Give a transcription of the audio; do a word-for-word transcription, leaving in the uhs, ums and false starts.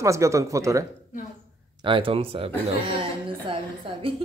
Tomasse biotônico Fontoura? Não. Ah, então não sabe, não. Ah, não sabe, não sabe.